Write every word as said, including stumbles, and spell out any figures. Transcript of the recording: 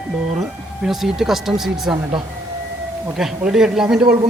Door പിന്നെ seat custom seats ആണ് കേട്ടോ. Okay, already ഹെഡ്ലാമ്പിന്റെ ബൾബും.